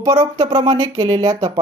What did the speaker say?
उपरोक्तप्रमाणे केलेल्या तपास.